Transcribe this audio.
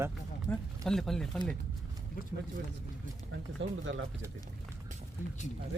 ಪಲ್ಲೆ ಪಲ್ಲೆ ಪಲ್ಲೆ. ಅಂಚೆ ಸೌಂಡ್ ದಲ್ಲ ಆಪು ಜೊತೆ.